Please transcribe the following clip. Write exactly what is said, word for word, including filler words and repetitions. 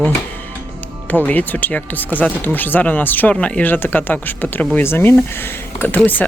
Полицю, чи як то сказати, тому що зараз у нас чорна і вже така також потребує заміни. Катруся.